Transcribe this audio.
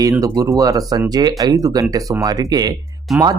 ಇಂದು ಗುರುವಾರ ಸಂಜೆ 5 ಗಂಟೆ ಸುಮಾರಿಗೆ.